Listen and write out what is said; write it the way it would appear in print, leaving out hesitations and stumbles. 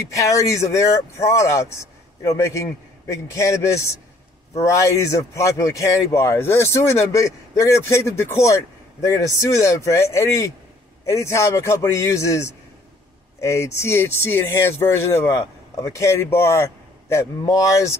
Parodies of their products, you know, making cannabis varieties of popular candy bars. They're suing them. They're going to take them to court. They're going to sue them for any time a company uses a THC enhanced version of a candy bar that Mars.